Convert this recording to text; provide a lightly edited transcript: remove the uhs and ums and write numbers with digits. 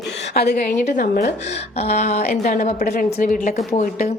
അത് കഴിഞ്ഞിട്ട് നമ്മൾ എന്താണ് പപ്പയുടെ ഫ്രണ്ട്സിന്റെ വീട്ടിലൊക്കെ പോയിട്ട്.